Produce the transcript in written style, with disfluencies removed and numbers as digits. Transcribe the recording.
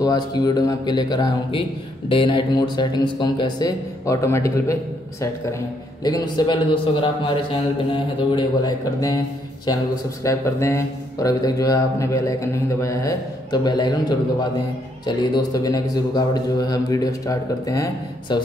तो आज की वीडियो में आपके लेकर आया हूँ कि day night mode settings को हम कैसे ऑटोमेटिकली पे सेट करेंगे। लेकिन उससे पहले दोस्तों, अगर आप हमारे चैनल पर नए हैं तो वीडियो को लाइक कर दें, चैनल को सब्सक्राइब कर दें और अभी तक जो है आपने बेल आइकन नहीं दबाया है तो बेल आइकन जरूर दबा दें। चलिए दोस्तों, बिना किसी रुकावट जो है हम वीडियो स्टार्ट करते हैं। सबसे